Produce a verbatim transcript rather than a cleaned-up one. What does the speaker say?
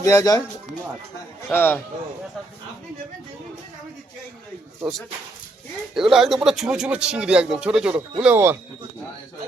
দেওয়া যায়। হ্যাঁ, তো এগুলো একদম পুরো চুনো চুনো চিংড়ি, একদম ছোট ছোট, বুঝলে মামা?